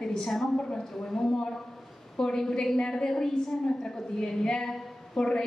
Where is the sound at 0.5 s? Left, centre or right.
Left.